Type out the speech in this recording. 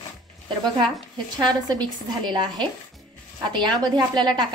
तर बघा, हे छान असं मिक्स झालेलं आहे. आता यामध्ये आपल्याला टाकायचं.